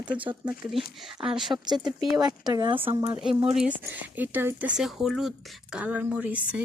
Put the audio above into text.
এত যত্ন করি। আর সবচেয়ে প্রিয় একটা গাছ আমার এই মরিচ, এটা হইতেছে হলুদ কালার মরিচ।